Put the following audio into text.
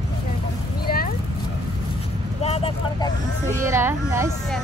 तो ये रहा गाइस।